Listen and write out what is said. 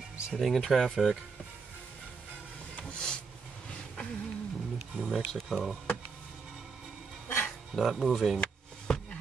Sitting in traffic. New Mexico. Not moving.